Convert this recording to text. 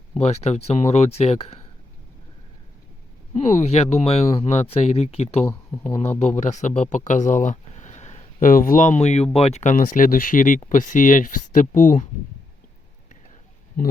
Бачите, в цьому році як. Ну, я думаю, на цей рік і то вона добре себе показала. Вламую батька на слідущий рік посіять в степу. Ну,